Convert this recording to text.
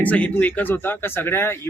हेतू एकच होता का सगळ्या.